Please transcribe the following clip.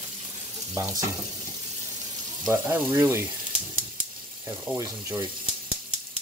Bouncy. But I really have always enjoyed.